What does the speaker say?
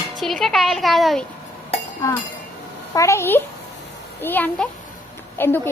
చిలకకాయలు కాదు అవి. పడే ఈ అంటే ఎందుకు?